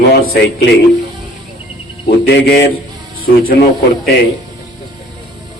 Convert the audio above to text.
Cycling উদ্যোগের সূচনা করতে।